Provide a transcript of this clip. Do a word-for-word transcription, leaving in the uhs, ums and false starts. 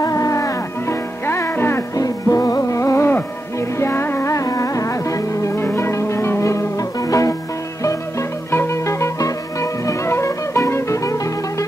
Χαρά στην πονηριά σου.